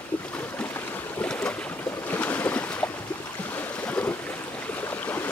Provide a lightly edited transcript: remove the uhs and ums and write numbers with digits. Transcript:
(no speech)